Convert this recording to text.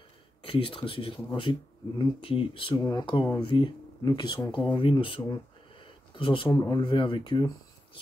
Christ ressusciteront. Ensuite, nous qui serons encore en vie, nous serons tous ensemble enlevés avec eux.